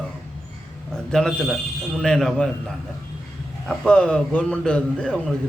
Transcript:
தனத்தில் முன்னேறாமல் இருந்தாங்க. அப்போ கவர்மெண்ட்டு வந்து அவங்களுக்கு.